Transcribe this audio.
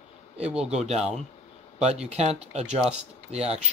It will go down, but you can't adjust the actual.